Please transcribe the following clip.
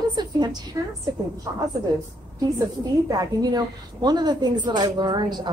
That's a fantastically positive piece of feedback. And you know, one of the things that I learned